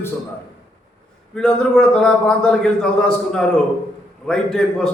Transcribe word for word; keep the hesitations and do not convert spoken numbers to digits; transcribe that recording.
ఉన్నారు. వీళ్ళందరూ కూడా తలా ప్రాంతాలకు వెళ్ళి తలదాచుకున్నారు. రైట్ టైం కోసం.